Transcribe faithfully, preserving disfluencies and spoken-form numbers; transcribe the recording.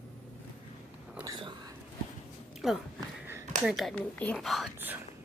So, oh, I got new AirPods.